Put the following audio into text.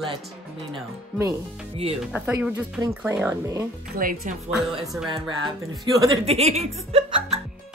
Let me know. Me. You. I thought you were just putting clay on me. Clay, tinfoil, and saran wrap, and a few other things.